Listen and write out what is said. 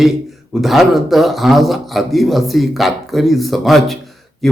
उदाहरणार्थ आज आदिवासी कातकरी समाज.